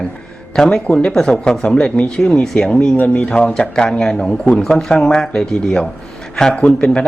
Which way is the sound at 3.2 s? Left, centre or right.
Centre.